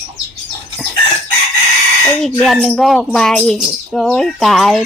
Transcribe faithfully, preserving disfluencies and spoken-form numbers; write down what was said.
แล้วอีกเดือนหนึ่งก็ออกมาอีกโอ้ยตาย